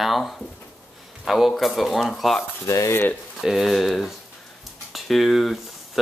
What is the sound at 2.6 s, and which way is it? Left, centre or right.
Speech, left.